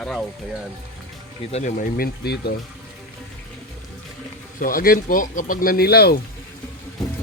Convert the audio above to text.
Araw. Ayan. Kita niyo, may mint dito. So again po, kapag nanilaw,